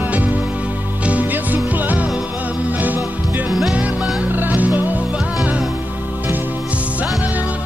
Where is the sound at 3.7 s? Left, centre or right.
Right.